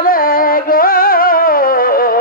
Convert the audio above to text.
রে গো।